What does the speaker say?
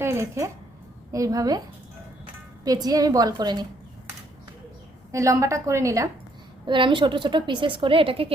রেখে এইভাবে পেঁচিয়ে আমি বল করে নিই। লম্বাটা করে নিলাম। এবার আমি ছোটো ছোটো পিসেস করে এটাকে।